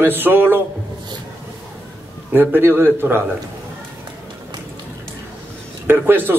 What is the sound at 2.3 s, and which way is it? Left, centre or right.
Speech, right.